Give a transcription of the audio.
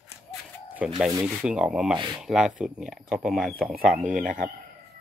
ส่วนใบนี้ที่เพิ่งออกมาใหม่ล่าสุดเนี่ยก็ประมาณ2ฝ่ามือนะครับ